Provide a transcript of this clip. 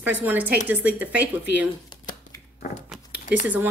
Person want to take this leap of faith with you. This is a